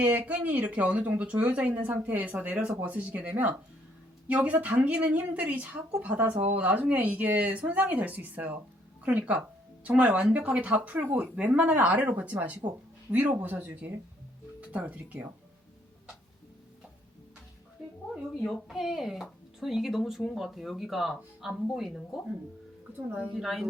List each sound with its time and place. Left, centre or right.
0.0 s a woman's voice: right
18.7 s speech: centre
23.0 s a woman's voice: right
23.3 s speech: centre